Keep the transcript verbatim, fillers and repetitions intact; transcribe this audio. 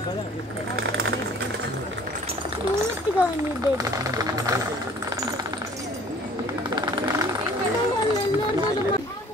పూర్తిగా ఉంది.